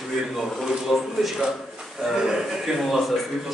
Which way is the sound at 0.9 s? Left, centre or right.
Centre.